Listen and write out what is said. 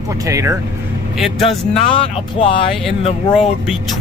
Applicator. It does not apply in the row between.